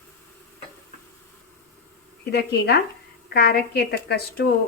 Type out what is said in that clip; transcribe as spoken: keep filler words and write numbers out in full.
ಇದಕ್ಕೀಗ ಖಾರಕ್ಕೆ ತಕ್ಕಷ್ಟು.